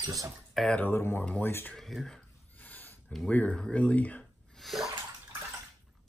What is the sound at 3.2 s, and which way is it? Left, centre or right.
Speech, left.